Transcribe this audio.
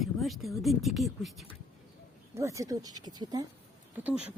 Бачите, один тільки кустик. Два цвіточки цвіте, тому що.